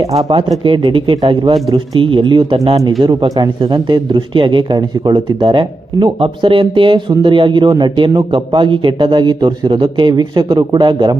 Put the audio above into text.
ಆ ಪಾತ್ರಕ್ಕೆ ಡೆಡಿಕೇಟ್ ಆಗಿರುವ ದೃಷ್ಟಿ ಎಲ್ಲಿಯೂ ತನ್ನ ನಿಜರೂಪ ಕಾಣಿಸದಂತೆ ದೃಷ್ಟಿಯಾಗೆ ಕಾಣಿಸಿಕೊಳ್ಳುತ್ತಿದ್ದಾರೆ. ಇನ್ನು ಅಪ್ಸರೆಯಂತೆಯೇ ಸುಂದರಿಯಾಗಿರೋ ನಟಿಯನ್ನು ಕಪ್ಪಾಗಿ ಕೆಟ್ಟದಾಗಿ ತೋರಿಸಿರೋದಕ್ಕೆ ವೀಕ್ಷಕರು ಕೂಡ ಗರಂ.